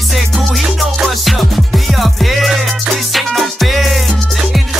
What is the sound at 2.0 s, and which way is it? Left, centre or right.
Music, centre.